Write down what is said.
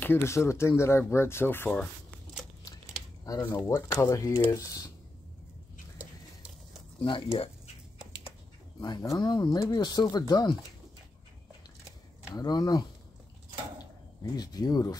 Cutest little thing that I've bred so far. I don't know what color he is. Not yet. I don't know. Maybe a silver dun. I don't know. He's beautiful.